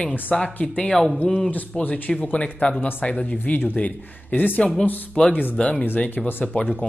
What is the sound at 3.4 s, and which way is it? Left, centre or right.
Speech, left.